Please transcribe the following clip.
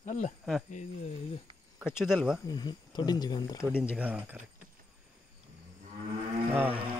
ಅಲ್ಲ, ಇದು ಕಚ್ಚುದಲ್ವಾ? ತೊಡಿಂಜಿಗ ಅಂತ. ತೊಡಿಂಜಿಗ, ಹಾಂ ಕರೆಕ್ಟ್. ಹಾಂ.